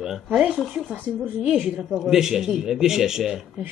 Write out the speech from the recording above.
Adesso zio Fast and Furious 10 tra poco. 10 esce, 10 esce.